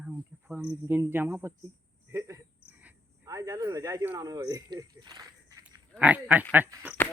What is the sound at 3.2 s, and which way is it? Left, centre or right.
Speech, right.